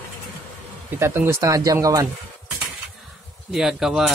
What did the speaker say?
Kita tunggu setengah jam kawan. Lihat kawan.